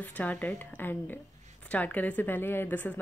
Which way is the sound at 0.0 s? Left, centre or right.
Left.